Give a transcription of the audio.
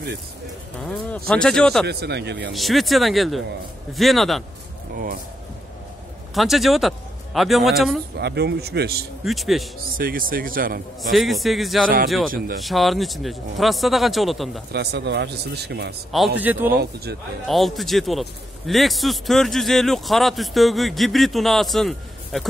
Гибрид. Канча жеп атат? Швециядан келген. Швециядан келди. Венадан. Ооба. Канча жеп атат? Объем канча мунун? Объему 3,5. 3,5. 8, 8,5. 8, 8,5 жеп атат. Шаардын ичинде. Трассада канча болот анда? Трассада вообще слишком аз. 6-7 болобу? 6-7. 6-7 болот. Lexus 450 кара түстөгү гибрид унаасын.